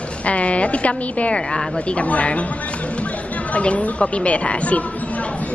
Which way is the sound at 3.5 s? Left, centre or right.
Left.